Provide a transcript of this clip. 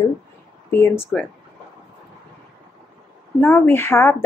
Pn square. Now we have